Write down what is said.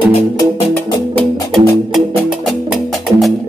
(no speech)